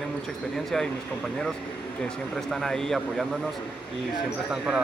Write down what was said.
Mucha experiencia y mis compañeros que siempre están ahí apoyándonos y siempre están para